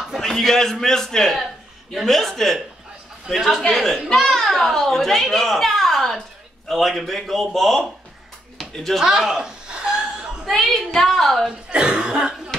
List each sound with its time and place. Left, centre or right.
0.2 s a man's voice: centre
8.5 s a sound: centre
9.0 s chuckle: centre
10.5 s a woman's voice: centre
11.7 s speech: centre